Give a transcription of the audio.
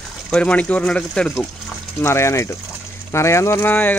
ഒരു മണിക്കൂറിനടുത്ത് എടുക്കും നിറയാനായിട്ട്. നിറയാന്ന് പറഞ്ഞാൽ.